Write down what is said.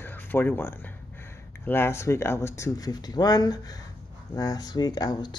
41. Last week I was 251. Last week I was